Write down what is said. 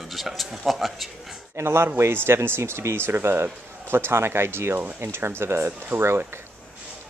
You'll just have to watch. In a lot of ways, Devon seems to be sort of a platonic ideal in terms of a heroic.